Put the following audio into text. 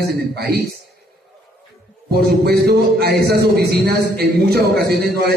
En el país. Por supuesto, a esas oficinas en muchas ocasiones no